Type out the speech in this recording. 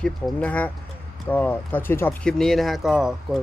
คลิปผมนะฮะ ก็ถ้าชื่นชอบคลิปนี้นะฮะก็กด